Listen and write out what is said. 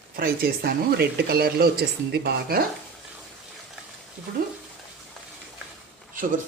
Fry చేశాను. Red కలర్లో వచ్చేసింది బాగా. ఇప్పుడు షుగర్.